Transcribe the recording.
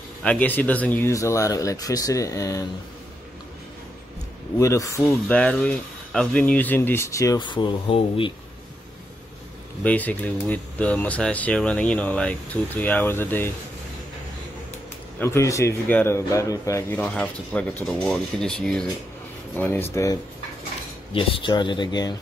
I guess it doesn't use a lot of electricity, and with a full battery, I've been using this chair for a whole week. Basically, with the massage chair running, you know, like 2-3 hours a day. I'm pretty sure if you got a battery pack, you don't have to plug it to the wall. You can just use it when it's dead. Just charge it again.